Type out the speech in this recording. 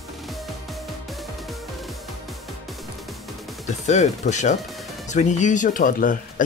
The third push-up is when you use your toddler as